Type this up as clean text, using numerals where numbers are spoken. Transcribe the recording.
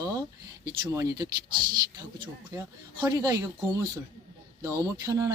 이 주머니도 킵직하고 좋고요. 허리가 이건 고무술 너무 편안하게.